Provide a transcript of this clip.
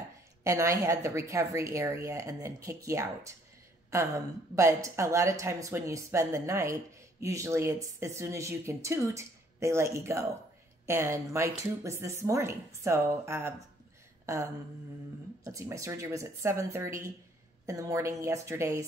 And I had the recovery area and then kick you out. But a lot of times when you spend the night, usually it's as soon as you can toot, they let you go. And my toot was this morning. So let's see, my surgery was at 7:30 in the morning yesterday.